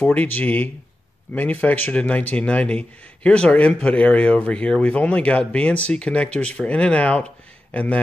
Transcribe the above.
40G, manufactured in 1990. Here's our input area over here. We've only got BNC connectors for in and out, and